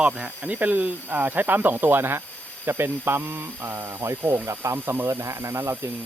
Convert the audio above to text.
อบนะฮะอันนี้เป็นใช้ปั๊ม2ตัวนะฮะจะเป็นปั๊มหอยโข่งกับปั๊ม submerse นะฮะดังนั้นเราจึง